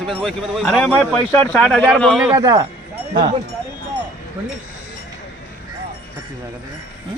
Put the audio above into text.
अरे, मैं 65-60 हजार बोलने का था. हाँ.